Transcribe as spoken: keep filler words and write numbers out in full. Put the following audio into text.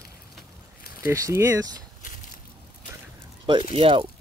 There she is. But yeah.